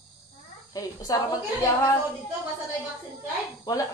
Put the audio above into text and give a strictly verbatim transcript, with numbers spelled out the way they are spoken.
Kay usa ra man Okay kuya ha. Dito basta na vaccine card. Wala.